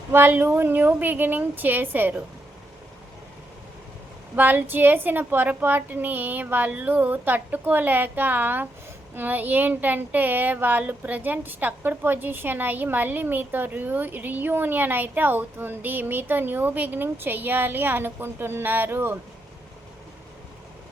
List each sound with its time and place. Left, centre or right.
0.1 s speech: right
4.4 s speech: right